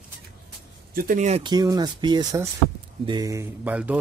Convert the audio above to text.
Yo tenía aquí unas piezas de baldosa.